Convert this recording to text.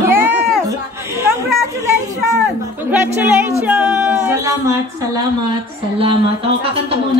Yes! Congratulations! Congratulations! Salamat, salamat, salamat. Ako, kakanta muna.